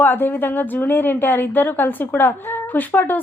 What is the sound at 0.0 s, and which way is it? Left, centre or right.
A woman's voice, left.